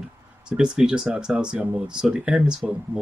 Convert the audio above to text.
So basically, just asks, how's your mood? So the M is for mood.